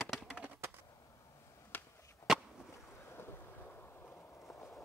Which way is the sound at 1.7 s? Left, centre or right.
Left.